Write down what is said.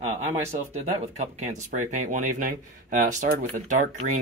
I myself did that with a couple cans of spray paint one evening. Started with a dark green.